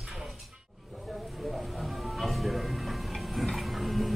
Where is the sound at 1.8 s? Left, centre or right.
Centre.